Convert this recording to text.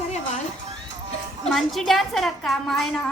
మంచి డాన్సర్ అక్క మా ఆయన.